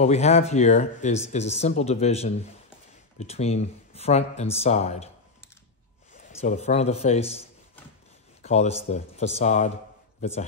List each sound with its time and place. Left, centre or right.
0.0 s speech: centre
6.1 s a man's voice: centre